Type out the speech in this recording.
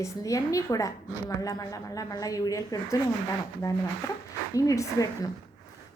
చేసింది, ఇవన్నీ కూడా నేను మళ్ళీ మళ్ళీ మళ్ళీ మళ్ళీ ఈ వీడియోలు పెడుతూనే ఉంటాను. దాన్ని మాత్రం నేను విడిచిపెట్టను.